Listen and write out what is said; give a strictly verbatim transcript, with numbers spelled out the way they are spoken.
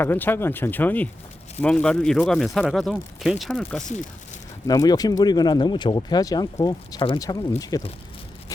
차근차근 천천히 뭔가를 이뤄가며 살아가도 괜찮을 것 같습니다. 너무 욕심부리거나 너무 조급해하지 않고 차근차근 움직여도.